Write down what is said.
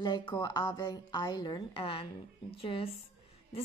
Lego Island, and just this.